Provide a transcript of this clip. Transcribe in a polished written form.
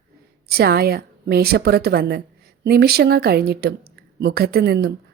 ചായ മേശപ്പുറത്ത് വന്ന് നിമിഷങ്ങൾ കഴിഞ്ഞിട്ടും മുഖത്ത് നിന്നും